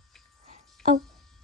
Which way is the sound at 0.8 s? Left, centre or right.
Centre.